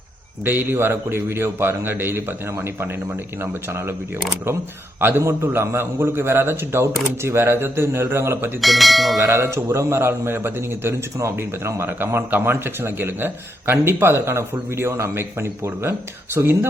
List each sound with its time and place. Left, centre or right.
0.4 s a man's voice: right
8.6 s speech: centre
9.3 s a man's voice: right